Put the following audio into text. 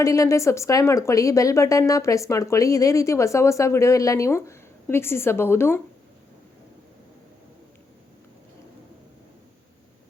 ಮಾಡಿಲ್ಲ ಅಂದರೆ ಸಬ್ಸ್ಕ್ರೈಬ್ ಮಾಡ್ಕೊಳ್ಳಿ, ಬೆಲ್ ಬಟನ್ನ ಪ್ರೆಸ್ ಮಾಡ್ಕೊಳ್ಳಿ. ಇದೇ ರೀತಿ ಹೊಸ ಹೊಸ ವಿಡಿಯೋ ಎಲ್ಲ ನೀವು ವೀಕ್ಷಿಸಬಹುದು.